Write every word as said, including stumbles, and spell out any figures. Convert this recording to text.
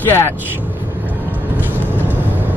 Catch.